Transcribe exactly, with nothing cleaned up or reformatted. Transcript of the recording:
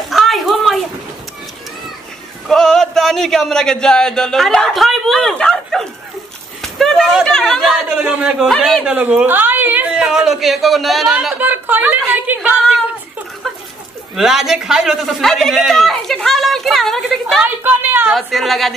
आई हो मैया। को तानी के हमरा के जाए दलो। अरे उठाइबू। तू नहीं जाए दलो हमरा को जाए दलो। आई ए लोग के एको नया नया रात भर खइले नहीं कि गाली। लाजे खाई लो तो ससुरारी में। जे खा लागल कि ना हमरा के देखी। आई कोने। तो तेल लगा।